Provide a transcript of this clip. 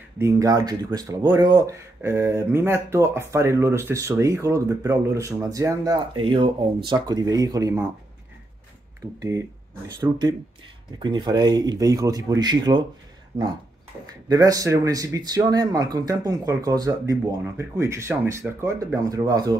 Di ingaggio di questo lavoro, mi metto a fare il loro stesso veicolo, dove però loro sono un'azienda e io ho un sacco di veicoli, ma tutti distrutti, e quindi farei il veicolo tipo riciclo? No, deve essere un'esibizione, ma al contempo un qualcosa di buono, per cui ci siamo messi d'accordo, abbiamo trovato.